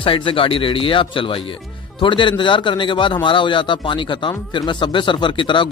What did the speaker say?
Side से गाड़ी ready है, आप चलवाइए। थोड़ी देर इंतजार करने के बाद हमारा हो जाता पानी खत्म। फिर मैं सबवे सर्फर की तरह।